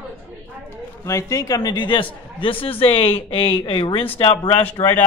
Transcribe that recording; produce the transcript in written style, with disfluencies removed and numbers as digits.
And I think I'm going to do this. This is a rinsed out brush, dried